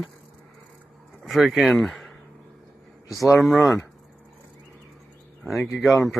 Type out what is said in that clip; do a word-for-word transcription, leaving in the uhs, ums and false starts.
Freaking just let him run. I think you got him.